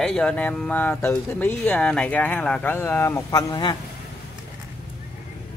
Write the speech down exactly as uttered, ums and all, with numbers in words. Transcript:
Để cho anh em từ cái mí này ra ha là cỡ một phân thôi ha.